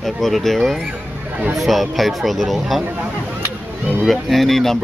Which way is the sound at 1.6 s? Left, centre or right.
Centre.